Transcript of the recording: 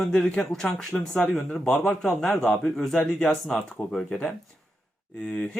Gönderirken uçan kışla misali gönderir. Barbar Kral nerede abi? Özelliği gelsin artık o bölgede.